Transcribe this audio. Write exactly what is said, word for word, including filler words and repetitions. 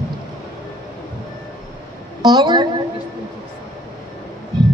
Our.